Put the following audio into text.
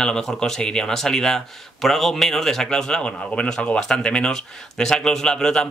A lo mejor conseguiría una salida por algo menos de esa cláusula, bueno, algo menos, algo bastante menos de esa cláusula, pero tampoco.